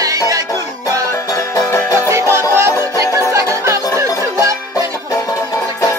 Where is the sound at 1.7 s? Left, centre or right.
Left.